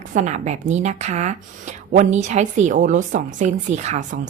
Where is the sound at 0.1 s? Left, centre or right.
Right.